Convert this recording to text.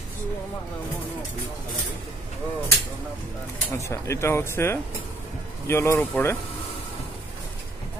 আচ্ছা, এটা হচ্ছে ইয়েলোর উপরে।